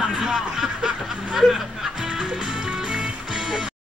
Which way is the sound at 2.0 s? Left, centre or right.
Right.